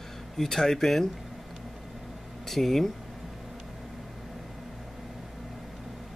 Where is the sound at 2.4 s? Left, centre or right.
Centre.